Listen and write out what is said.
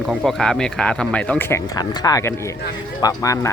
ของพ่อค้าแม่ค้าทำไมต้องแข่งขันฆ่ากันเองประมาณนั้น